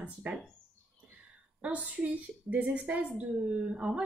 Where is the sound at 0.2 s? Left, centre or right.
Right.